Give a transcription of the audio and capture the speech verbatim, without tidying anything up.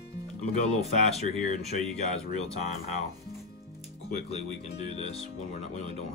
I'm gonna go a little faster here and show you guys real time how quickly we can do this when we're not, when we don't.